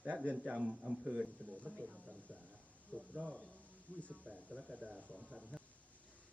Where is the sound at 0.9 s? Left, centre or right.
Centre.